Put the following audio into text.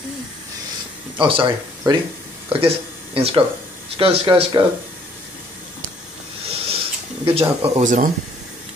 Oh, sorry. Ready? Go like this. And scrub. Scrub, scrub, scrub. Good job. Oh, was it on?